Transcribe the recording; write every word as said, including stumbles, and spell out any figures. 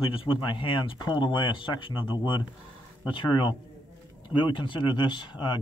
Just with my hands pulled away a section of the wood material. We would consider this uh,